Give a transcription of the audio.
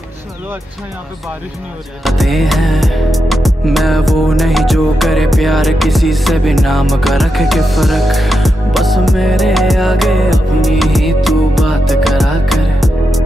चलो अच्छा, यहाँ पे बारिश नहीं हो रही है। आते हैं मैं वो नहीं जो करे प्यार किसी से भी नाम का रख के फर्क, बस मेरे आगे अपनी ही तू बात करा कर।